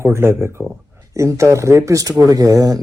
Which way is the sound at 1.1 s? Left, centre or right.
Right.